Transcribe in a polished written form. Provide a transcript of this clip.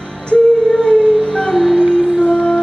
Die riefen ihn.